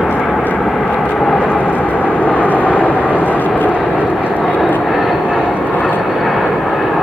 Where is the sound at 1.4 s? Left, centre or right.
Centre.